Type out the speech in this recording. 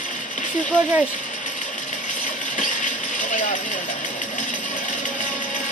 Shoot Gorgeous. Oh my god, I'm gonna die. I'm gonna die. I'm gonna die.